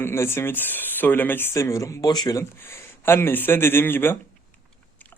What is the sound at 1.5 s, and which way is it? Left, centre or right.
Speech, left.